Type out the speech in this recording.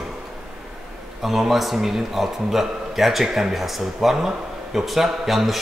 Anormal smear'in altında gerçekten bir hastalık var mı? Yoksa yanlış